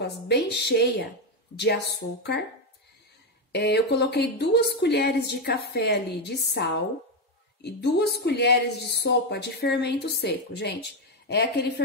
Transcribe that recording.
Bem cheia de açúcar. Eu coloquei 2 colheres de café ali de sal e 2 colheres de sopa de fermento seco, gente. É aquele